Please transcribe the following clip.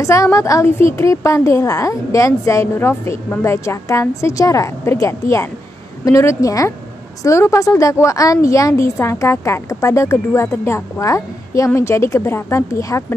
Jaksa Ahmad Ali Fikri Pandela dan Zainur Rofiq membacakan secara bergantian. Menurutnya, seluruh pasal dakwaan yang disangkakan kepada kedua terdakwa yang menjadi keberatan pihak.